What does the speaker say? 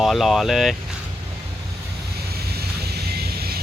หล่อเลย